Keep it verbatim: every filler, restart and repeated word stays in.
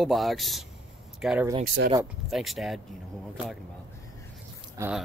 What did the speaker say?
Box. Got everything set up. Thanks, Dad. You know who I'm talking about. Uh,